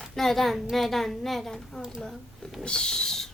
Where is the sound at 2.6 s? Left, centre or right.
Left.